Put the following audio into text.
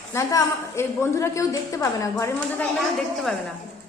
না তো আমার এই বন্ধুরা কেউ দেখতে পাবে না, ঘরের মধ্যে থাকলে কেউ দেখতে পাবে না।